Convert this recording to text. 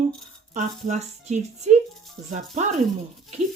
А пластівці запаримо.